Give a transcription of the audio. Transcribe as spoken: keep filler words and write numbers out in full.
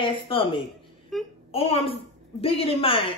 Ass stomach, arms bigger than mine.